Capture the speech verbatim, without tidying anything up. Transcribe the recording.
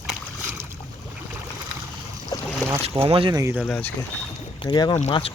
মাছ কম আছে নাকি তাহলে আজকে? নাকি এখন মাছ?